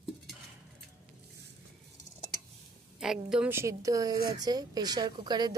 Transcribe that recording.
একদম সিদ্ধ হয়ে গেছে। প্রেশার কুকারে।